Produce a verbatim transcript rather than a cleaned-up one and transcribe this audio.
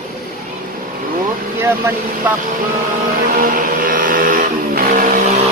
Yuk ya manipap.